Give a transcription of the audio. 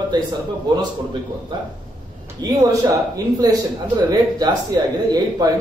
25,000 ರೂಪಾಯಿ ಬೋನಸ್ ಕೊಡಬೇಕು ಅಂತ. ಈ ವರ್ಷ ಇನ್ಫ್ಲೇಷನ್ ಅಂದ್ರೆ ರೇಟ್ ಜಾಸ್ತಿ ಆಗಿದೆ, 8.